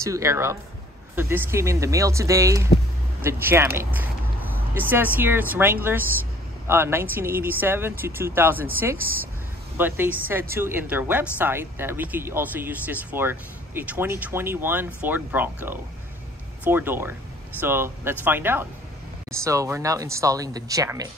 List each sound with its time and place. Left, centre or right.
0.0 s speech: centre
8.9 s speech: right
9.8 s speech: centre